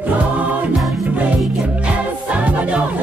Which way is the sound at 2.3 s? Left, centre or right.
Right.